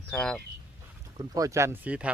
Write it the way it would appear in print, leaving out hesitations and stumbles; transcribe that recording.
ครับ คุณพ่อจันทร์ศรีถา